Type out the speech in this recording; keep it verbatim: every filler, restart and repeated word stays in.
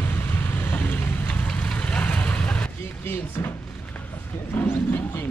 Aqui quinze. Aqui quinze.